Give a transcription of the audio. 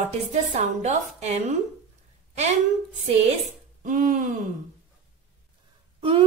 What is the sound of M? M says M. M.